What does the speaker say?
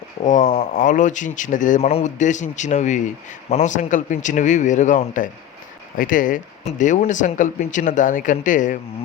ఆలోచించినది, మనం ఉద్దేశించినవి, మనం సంకల్పించినవి వేరుగా ఉంటాయి. అయితే దేవుని సంకల్పించిన దానికంటే.